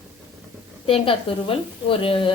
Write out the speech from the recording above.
தேங்காய் துருவல் ஒரு